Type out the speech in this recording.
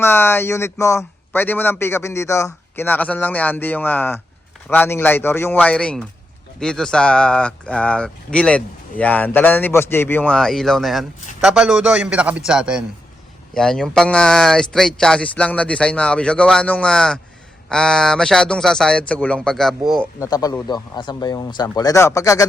Unit mo, pwede mo nang pick upin dito. Kinakasan lang ni Andy yung running light or yung wiring dito sa gilid. Yan, dala na ni Boss JB yung ilaw na yan. Tapaludo yung pinakabit sa atin. Yan, yung pang straight chassis lang na design, mga kabisyo. Gawa nung masyadong sasayad sa gulong pagka buo na tapaludo. Asan ba yung sample? Ito, pagka